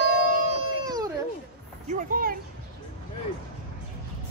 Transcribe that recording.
You recording?